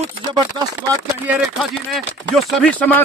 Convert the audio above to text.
जबरदस्त बात कही है रेखा जी ने, जो सभी समाज।